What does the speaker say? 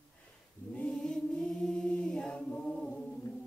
Nini amour.